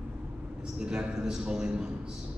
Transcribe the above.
It's the death of his holy ones.